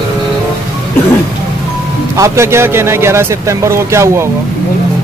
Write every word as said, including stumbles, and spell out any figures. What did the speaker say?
आपका क्या कहना है, ग्यारह सितंबर को क्या हुआ होगा?